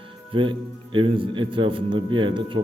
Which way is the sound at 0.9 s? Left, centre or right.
Right.